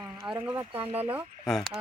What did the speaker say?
Aurangabad తాండాలో.